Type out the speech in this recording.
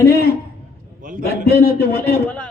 ಗದ್ದೆನಂತೆ ಒಲೆ ಹೊಲ.